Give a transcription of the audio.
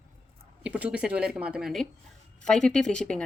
ఇప్పుడు చూపిస్తే జ్యువెలరీకి మాత్రమే అండి. 550 free shipping.